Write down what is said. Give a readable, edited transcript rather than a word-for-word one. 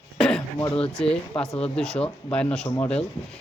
Model হচ্ছে 5200 5200 model.